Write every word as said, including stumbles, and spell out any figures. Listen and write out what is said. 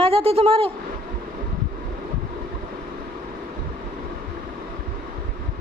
आ जाती तुम्हारे?